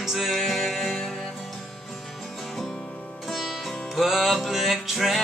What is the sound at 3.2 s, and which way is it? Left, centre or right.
Music, centre.